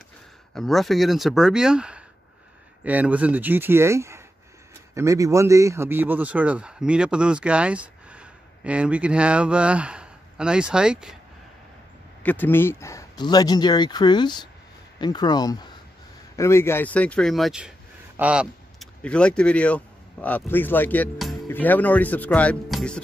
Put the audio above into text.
I'm roughing it in suburbia and within the GTA. And maybe one day I'll be able to sort of meet up with those guys and we can have a nice hike, get to meet the legendary Cruz and Chrome. Anyway, guys, thanks very much. If you liked the video, please like it. If you haven't already subscribed, please subscribe.